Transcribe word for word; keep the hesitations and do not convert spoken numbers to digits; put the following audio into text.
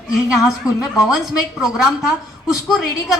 यहाँ स्कूल में भवन्स में एक प्रोग्राम था, उसको रेडी कर।